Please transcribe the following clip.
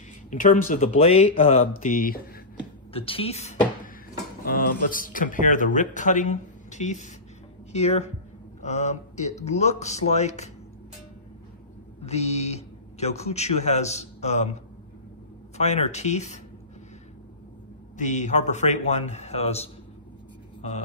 In terms of the blade, the teeth, let's compare the rip cutting teeth here. It looks like the Gyokucho has finer teeth. The Harbor Freight one has